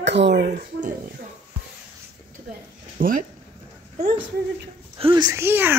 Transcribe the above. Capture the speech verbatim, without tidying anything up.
Car. What? Who's here?